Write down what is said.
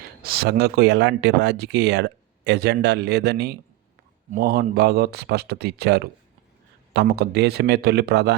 సంఘ్కు ఎలాంటి రాజకీయ ఎజెండా లేదని మోహన్ భాగవత్ స్పష్టత ఇచ్చారు. తమకు దేశమే తొలి ప్రాధాన్యత.